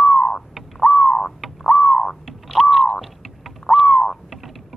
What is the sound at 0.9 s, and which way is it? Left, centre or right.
Crow, left.